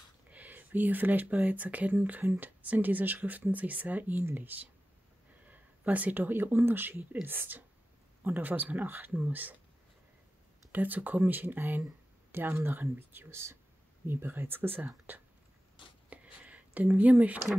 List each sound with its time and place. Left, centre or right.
0.3 s speech: centre
10.7 s speech: centre
16.1 s a sound: centre